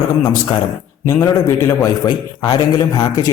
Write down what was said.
നമസ്കാരം. നിങ്ങളുടെ വീട്ടിലെ വൈഫൈ ആരെങ്കിലും ഹാക്ക്.